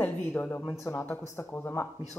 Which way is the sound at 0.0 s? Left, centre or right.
Left.